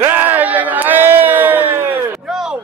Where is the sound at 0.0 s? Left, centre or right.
Right.